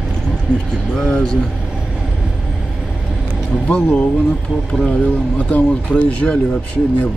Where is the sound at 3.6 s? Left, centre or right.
Left.